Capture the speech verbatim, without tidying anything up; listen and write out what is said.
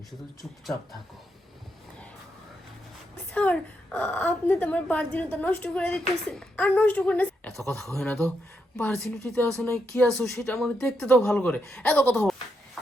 শুধু চুপচাপ থাকো। স্যার, আ- আপনি তো আমার ভার্জিনতা নষ্ট করে দিতেছেন, আর নষ্ট করে না। এত কথা হয় না তো, ভার্জিনিটিতে আছে না কি আছো সেটা আমার দেখতে তো ভালো করে। এত কথা।